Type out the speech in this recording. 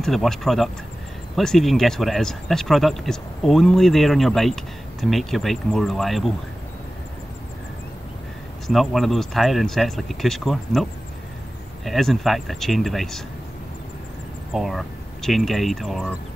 To the worst product. Let's see if you can guess what it is. This product is only there on your bike to make your bike more reliable. It's not one of those tyre insets like a CushCore. Nope. It is in fact a chain device, or chain guide, or